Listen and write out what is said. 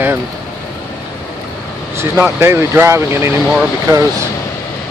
And she's not daily driving it anymore because